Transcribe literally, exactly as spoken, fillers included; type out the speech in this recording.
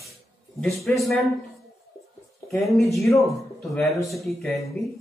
Displacement can be zero तो velocity can be.